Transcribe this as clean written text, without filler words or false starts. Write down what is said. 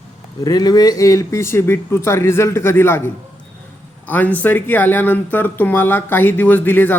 Railway ALP CBT 2चा result कधी लागेल? Answer की आल्यानंतर तुम्हाला काही दिवस दिले जातात.